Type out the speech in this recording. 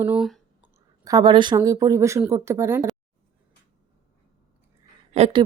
কোনো খাবারের সঙ্গে পরিবেশন করতে পারেন। একটি।